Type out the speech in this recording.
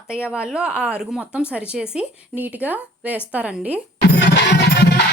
అత్తయ్య వాళ్ళు ఆ అరుగు మొత్తం సరిచేసి నీట్గా వేస్తారండి.